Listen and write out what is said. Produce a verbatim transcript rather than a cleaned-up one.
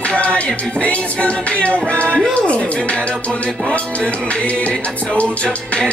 Cry, everything's gonna be alright. Yeah. Stiffen that up, bullet bump, little lady. I told ya.